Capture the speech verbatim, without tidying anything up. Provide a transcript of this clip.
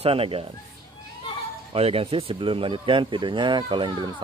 Sana guys. Oh ya guys, sebelum melanjutkan videonya, kalau yang belum